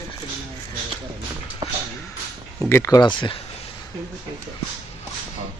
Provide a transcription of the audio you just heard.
Gate করা আছে।